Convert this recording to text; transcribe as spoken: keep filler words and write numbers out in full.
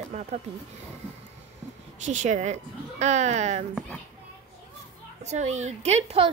My puppy. She shouldn't. Um, so a good post.